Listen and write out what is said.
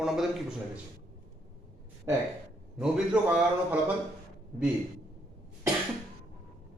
নম্বর কি প্রশ্ন রেখেছে? এক, নৌবিদ্রোহ কারাগার ফলাফল। বি।